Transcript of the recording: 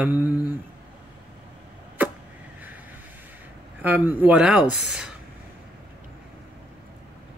What else?